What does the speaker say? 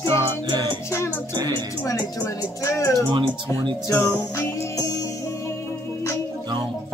Daniel Channel 2022. 2022. Don't be. Don't.